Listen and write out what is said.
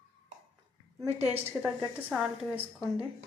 మీ టేస్ట్కి తగ్గట్టు సాల్ట్ వేసుకోండి.